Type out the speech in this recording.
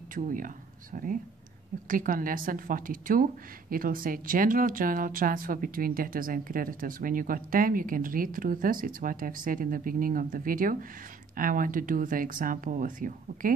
42 here, sorry. You click on lesson 42, it will say general journal transfer between debtors and creditors. When you got time, you can read through this. It's what I've said in the beginning of the video. I want to do the example with you, okay?